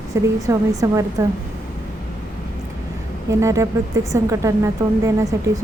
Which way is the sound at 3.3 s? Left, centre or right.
Centre.